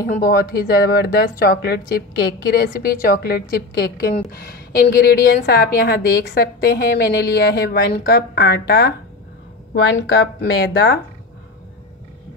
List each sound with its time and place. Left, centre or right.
0.0 s a woman's voice: left